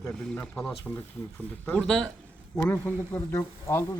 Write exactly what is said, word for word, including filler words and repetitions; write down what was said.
Bilmem palas fındık fındıklar. Burada Onun fındıkları dök, aldığı.